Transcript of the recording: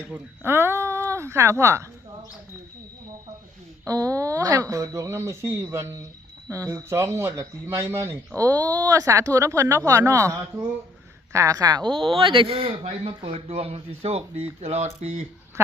พุ่น อ๋อค่ะพ่อ โอ้ให้ มาเปิดดวงน้ำไม่ซี่มัน ถือสองงวดละปีใหม่มานี่ โอ้ สาธุน้ำเพิ่นเนาะพ่อเนาะ สาธุ ค่ะค่ะโอ้ยก็ เออไผมาเปิดดวงที่โชคดีตลอดปี